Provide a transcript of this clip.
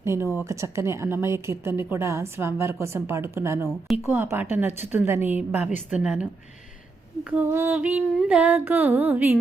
నేను ఒక చక్కని అన్నమయ్య కీర్తన్ని కూడా స్వామివారి కోసం పాడుకున్నాను. మీకు ఆ పాట నచ్చుతుందని భావిస్తున్నాను. గోవింద గోవింద.